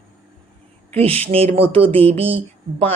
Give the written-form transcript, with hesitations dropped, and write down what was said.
কৃষ্ণের মতো দেবী।